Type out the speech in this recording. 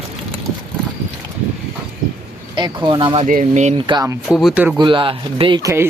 এখন আমাদের মেন কাম কবুতরগুলা দেখাই।